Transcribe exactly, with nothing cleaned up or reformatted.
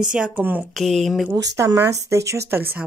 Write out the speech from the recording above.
Como que me gusta más, de hecho hasta el sabor.